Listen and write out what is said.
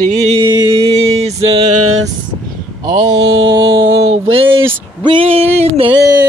Jesus, always remember.